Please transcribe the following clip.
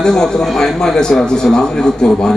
मोहतरम आइम्मा अलैहिस्सलाम ने जो कुर्बानी।